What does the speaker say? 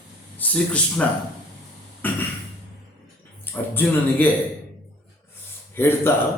ಶ್ರೀಕೃಷ್ಣ ಅರ್ಜುನನಿಗೆ ಹೇಳ್ತಾ.